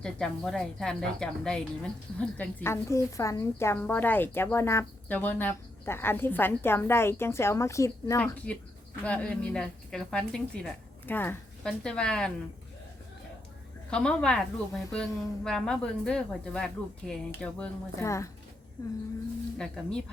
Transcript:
จะจำบ่ได้ท่านได้จำได้นี่มันจังสิ อันที่ฝันจำบ่ได้จะบ่นับ จะบ่นับ แต่อันที่ฝันจำได้จังสิเอามาคิดเนาะ จังคิดว่าเออนี่นะก็ฝันจังสิล่ะ ค่ะ ฝันแต่ว่าอั่นเขามาวาดรูปให้เบิ่งว่ามาเบิ่งเด้อข้อยจะวาดรูปแขให้เจ้าเบิ่งว่าซั่น ค่ะ แล้วก็มี